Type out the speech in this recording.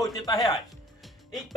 R$ 80. Então,